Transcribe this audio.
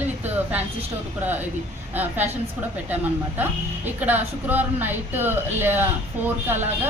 With fancy store కూడా, ఇది fashions కూడా పెట్టామన్నమాట. ఇక్కడ శుక్రవారం నైట్ 4కి అలాగా.